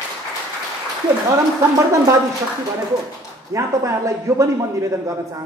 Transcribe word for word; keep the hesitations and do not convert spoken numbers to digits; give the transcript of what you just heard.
त्यो नरम सम्वर्धनवादी शक्ति भनेको यहाँ तपाईँहरूलाई यो पनि म निवेदन गर्न चाहन्छु।